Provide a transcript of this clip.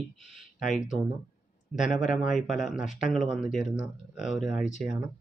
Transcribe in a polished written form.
ആയി തോന്നും. ധനപരമായി പല നഷ്ടങ്ങൾ വന്നു ചേരുന്ന ഒരു ആഴ്ചയാണ്.